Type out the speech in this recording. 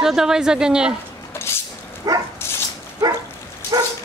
Все, давай загоняй.